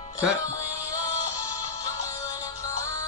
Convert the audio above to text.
Sì.